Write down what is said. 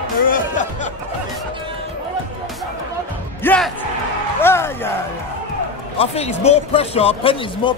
Yes! Yeah. I think it's more pressure, penalties more.